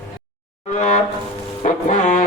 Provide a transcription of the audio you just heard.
విఘ్నే.